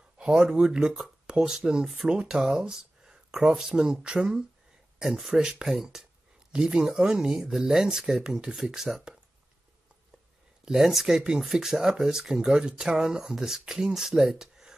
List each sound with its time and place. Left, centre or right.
0.2 s speech: centre
10.6 s speech: centre